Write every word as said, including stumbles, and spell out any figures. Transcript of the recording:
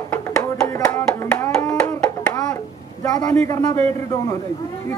Bodyguard junior, बस ज्यादा नहीं करना, बैटरी डाउन हो जाएगी।